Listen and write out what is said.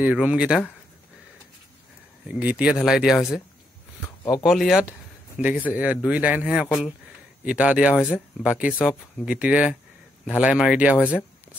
ৰুমকেইটা গিটিয়ে ঢালাই দিয়া হৈছে। অকল ইয়াত দেখিছে দুই লাইনহে অকল ইটা দিয়া হৈছে, বাকী চব গিটিৰে ঢালাই মাৰি দিয়া হৈছে।